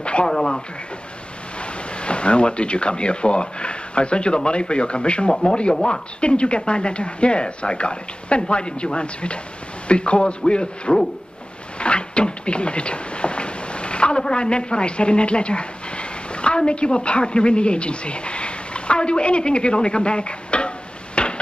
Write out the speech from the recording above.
Quarrel, Arthur. Well, what did you come here for? I sent you the money for your commission. What more do you want? Didn't you get my letter? Yes, I got it. Then why didn't you answer it? Because we're through. I don't believe it. Oliver, I meant what I said in that letter. I'll make you a partner in the agency. I'll do anything if you'll only come back.